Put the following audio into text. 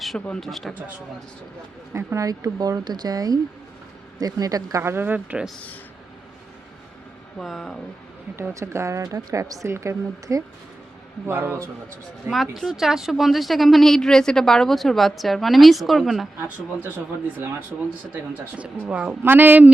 450 টাকা। 450 টাকা। এখন আর একটু বড়তে যাই। দেখুন, এটা গারারা ড্রেস। ওয়াও, এটা হচ্ছে গারারা ক্র্যাপ সিল্কের মধ্যে। 12 বছর বাচ্চা। মাত্র 450 টাকা। মানে এই ড্রেস এটা 12 বছর বাচ্চার, মানে মিস করবে না। 850 অফার দিয়েছিলাম, 850 টাকা, এখন 400। ওয়াও, মানে।